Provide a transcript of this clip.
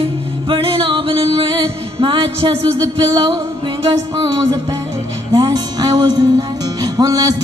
Burning open and red. My chest was the pillow, green grass lawn was the bed. Last night was the night, one last.